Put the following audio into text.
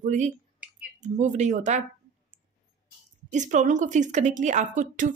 ही move नहीं होता है। इस प्रॉब्लम को फिक्स करने के लिए आपको टू